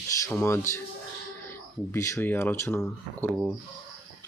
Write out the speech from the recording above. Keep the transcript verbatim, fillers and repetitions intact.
সমাজ বিষয়ে আলোচনা করব।